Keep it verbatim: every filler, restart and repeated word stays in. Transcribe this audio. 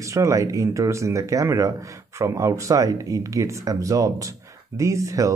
Extra light enters in the camera from outside, it gets absorbed. This helps.